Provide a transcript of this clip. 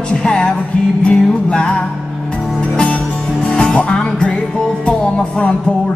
You have will keep you alive. Well, I'm grateful for my front porch.